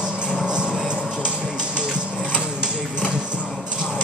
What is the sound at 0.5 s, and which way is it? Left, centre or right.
Vehicle, right.